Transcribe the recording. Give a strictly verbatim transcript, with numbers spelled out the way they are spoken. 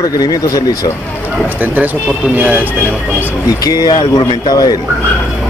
Requerimiento se le hizo? Hasta en tres oportunidades tenemos conocimiento. ¿Y qué argumentaba él?